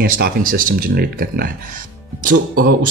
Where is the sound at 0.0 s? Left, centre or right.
Right.